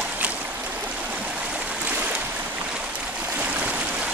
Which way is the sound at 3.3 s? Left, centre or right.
Centre.